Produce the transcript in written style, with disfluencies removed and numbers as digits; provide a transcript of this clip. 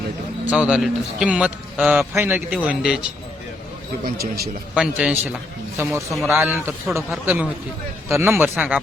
14 litre. किंमत final किती होईल द्यायची? 85ला. 85ला. समोर समोर आल्यानंतर थोडंफार कमी होते. तर नंबर सांगा.